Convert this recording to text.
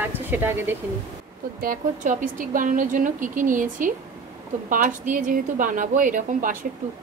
লাগছে সেটা আগে দেখে নিই। তো দেখো চপস্টিক বানানোর জন্য কি কি নিয়েছি। তো বাঁশ দিয়ে যেহেতু বানাবো, এরকম বাঁশের টুকরো।